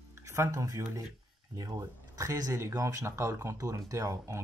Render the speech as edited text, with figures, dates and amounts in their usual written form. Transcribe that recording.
ال Phantom Violet اللي هو très élégant، باش نلقاو ال contour نتاعو.